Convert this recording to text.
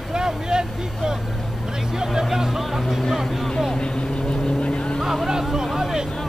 Bien, chicos. Presión de brazos, Carlitos, Nico. Más brazos, dale.